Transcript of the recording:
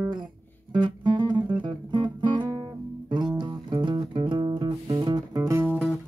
(no speech)